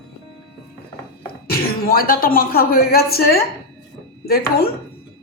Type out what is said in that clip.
ময়দাটা মাখা হয়ে গেছে, দেখুন।